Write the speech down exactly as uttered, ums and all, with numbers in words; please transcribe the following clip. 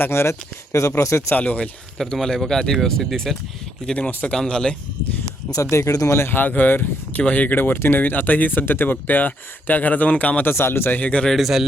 टाकणार आहेत, त्याचा प्रोसेस चालू होईल. तर तुम्हाला हे बघा, आधी व्यवस्थित दिसेल की किती मस्त काम झालं आहे. सध्या इकडे तुम्हाला हा घर किंवा हे इकडे वरती नवीन आता ही सध्या ते बघत्या त्या घराचं पण काम आता चालूच आहे. हे घर रेडी झालेलं.